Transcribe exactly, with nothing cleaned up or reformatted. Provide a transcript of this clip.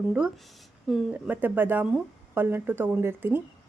ಮತ್ತು ಬಾದಾಮು, ವಾಲ್ನಟ್ಟು ತೊಗೊಂಡಿರ್ತೀನಿ.